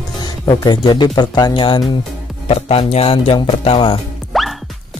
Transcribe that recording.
Oke, jadi pertanyaan yang pertama.